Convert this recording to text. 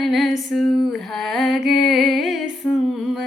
ಮನಸ್ಸು ಹಾಗೆ ಸುಮ್ಮನೆ.